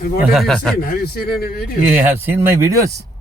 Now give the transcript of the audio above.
And what have you seen? Have you seen any videos? You have seen my videos?